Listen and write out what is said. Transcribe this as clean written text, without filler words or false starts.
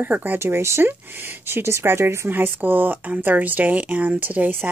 Her graduation. She just graduated from high school on Thursday, and today,